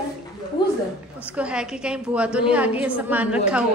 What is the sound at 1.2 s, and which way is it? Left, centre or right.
A woman's voice, centre.